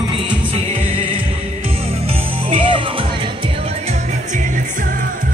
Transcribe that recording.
Метель. Белая, белая метелица.